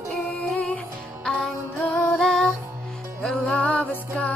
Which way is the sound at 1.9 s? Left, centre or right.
Centre.